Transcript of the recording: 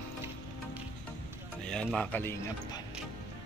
Ayan mga kalingap.